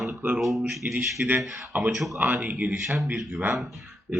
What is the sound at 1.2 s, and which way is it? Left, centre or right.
Speech, right.